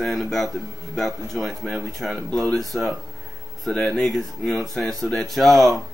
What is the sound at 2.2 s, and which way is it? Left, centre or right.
Speech, right.